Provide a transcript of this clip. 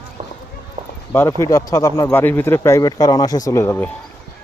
12 fit অর্থাৎ আপনার বাড়ির ভিতরে প্রাইভেট কার অনায়াসে চলে যাবে।